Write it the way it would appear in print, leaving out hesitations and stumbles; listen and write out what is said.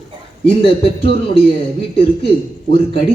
இந்த பெற்றோருடைய வீட்டிற்கு ஒரு கடிதம்.